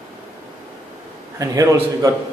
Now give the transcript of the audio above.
And here also we got